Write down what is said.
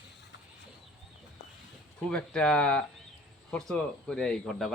খুব একটা খরচ করে এই ঘরটা।